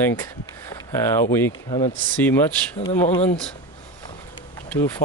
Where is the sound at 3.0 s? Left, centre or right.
Centre.